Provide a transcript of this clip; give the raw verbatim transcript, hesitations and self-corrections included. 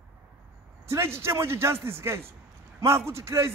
Tine chichemo chejustice kaizvo. Maakuti crazy.